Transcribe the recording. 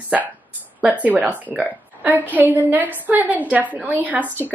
So let's see what else can go. Okay, the next plant that definitely has to